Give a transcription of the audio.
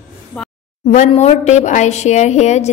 One more tip I share here.